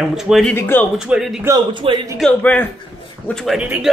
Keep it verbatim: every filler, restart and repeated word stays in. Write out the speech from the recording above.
Which way did he go? Which way did he go? Which way did he go, Brown? Which way did he go?